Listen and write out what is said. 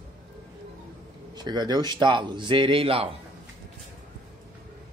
Chega, deu estalo. Zerei lá, ó.